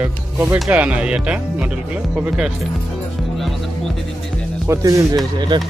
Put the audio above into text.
কবেকা আনা এটা মডেলগুলো কবেকা আসে? প্রতিদিন। এটা।